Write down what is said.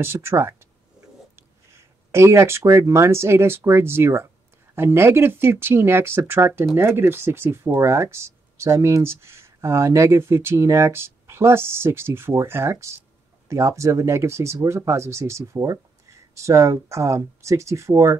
Subtract. 8x squared minus 8x squared, 0. A negative 15x subtract a negative 64x. So that means negative 15x plus 64x. The opposite of a negative 64 is a positive 64. So 64